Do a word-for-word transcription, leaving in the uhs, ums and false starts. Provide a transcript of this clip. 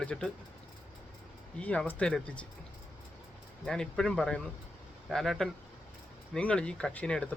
കളിച്ചിട്ട് ഈ അവസ്ഥയിലെത്തിച്ച്. ഞാൻ ഇപ്പോഴും പറയുന്നു, ലാലേട്ടൻ, നിങ്ങൾ ഈ കക്ഷിനെ എടുത്ത്.